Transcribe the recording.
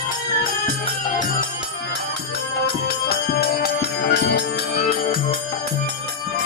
(no speech)